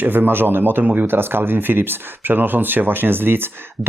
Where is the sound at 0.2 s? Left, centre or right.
Right.